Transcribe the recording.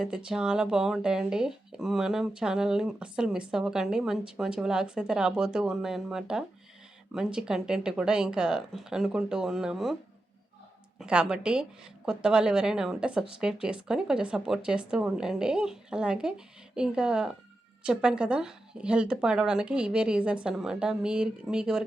అయితే చాలా బాగుంటాయండి. మనం ఛానల్ని అస్సలు మిస్ అవ్వకండి. మంచి మంచి వ్లాగ్స్ అయితే రాబోతూ ఉన్నాయన్నమాట. మంచి కంటెంట్ కూడా ఇంకా అనుకుంటూ ఉన్నాము. కాబట్టి కొత్త వాళ్ళు ఎవరైనా ఉంటే సబ్స్క్రైబ్ చేసుకొని కొంచెం సపోర్ట్ చేస్తూ ఉండండి. అలాగే ఇంకా చెప్పాను కదా, హెల్త్ పాడవడానికి ఇవే రీజన్స్ అనమాట. మీకు ఎవరికి.